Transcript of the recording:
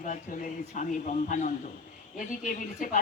চলে স্বামী ব্রহ্মানন্দ। এদিকে।